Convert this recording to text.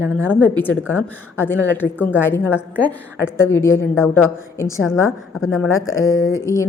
നിറം വെപ്പിച്ചെടുക്കണം. അതിനുള്ള ട്രിക്കും കാര്യങ്ങളൊക്കെ അടുത്ത വീഡിയോയിൽ ഉണ്ടാവും കേട്ടോ ഇൻഷാല്ലാ. അപ്പം നമ്മളെ ഈ